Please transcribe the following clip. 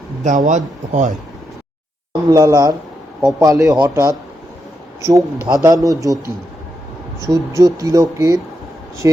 দেওয়া হয়। রামলালার কপালে হঠাৎ চোখ ধাঁধানো জ্যোতি, সূর্যতিলকের।